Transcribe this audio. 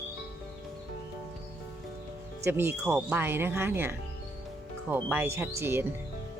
จะมีขอบใบนะคะเนี่ย ขอบใบชัดเจน